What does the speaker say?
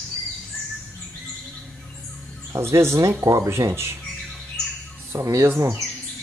Às vezes nem cobre, gente. Só mesmo.